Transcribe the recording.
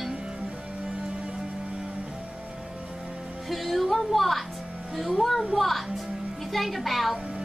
Who or what? Who or what? You think about.